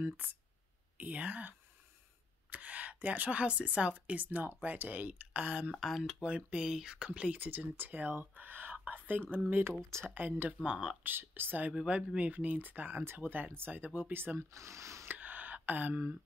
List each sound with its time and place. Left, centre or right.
0.2 s speech: right
2.5 s speech: right
5.8 s speech: centre
6.2 s speech: right
7.3 s speech: right
10.6 s speech: centre
11.1 s speech: right
11.9 s speech: right
12.3 s speech: right
13.8 s speech: right
14.1 s speech: right
14.5 s speech: right
15.0 s a sound: right